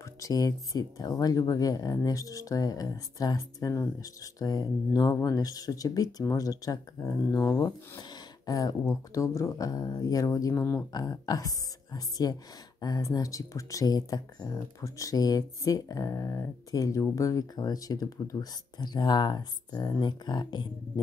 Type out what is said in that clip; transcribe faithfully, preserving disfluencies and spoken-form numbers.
Počeci, ta, ova ljubav je nešto što je strastveno, nešto što je novo, nešto što će biti možda čak novo u oktobru, jer ovdje imamo as. As je znači početak, počeci te ljubavi, kao da će da budu strast, neka energija.